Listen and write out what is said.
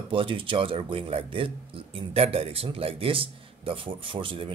Positive charge are going like this, in that direction, like this, the force will be.